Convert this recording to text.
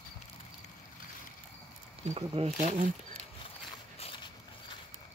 Where's that one?